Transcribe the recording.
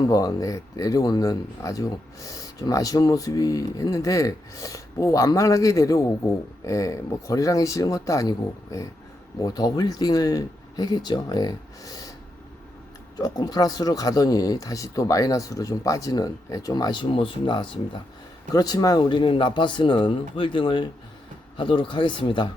한번 내려오는 아주 좀 아쉬운 모습이 했는데, 뭐 완만하게 내려오고, 뭐 거래량이 싫은 것도 아니고, 뭐 더 홀딩을 해겠죠. 조금 플러스로 가더니 다시 또 마이너스로 좀 빠지는, 좀 아쉬운 모습 나왔습니다. 그렇지만 우리는 라파스는 홀딩을 하도록 하겠습니다.